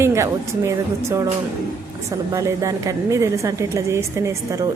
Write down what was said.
ఇంకా వచ్చి మీద కూర్చోవడం అసలు భలే, దానికి అన్నీ తెలుసు. అంటే ఇట్లా చేస్తేనే ఇస్తారు.